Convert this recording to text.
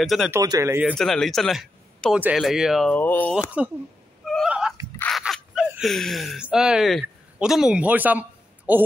真係多謝你啊！真係你真係多謝你啊！唉，我都冇唔開心，我好。